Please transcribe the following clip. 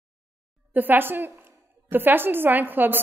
The Fashion Design Club's